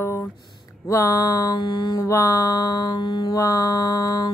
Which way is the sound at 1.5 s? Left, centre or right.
Left.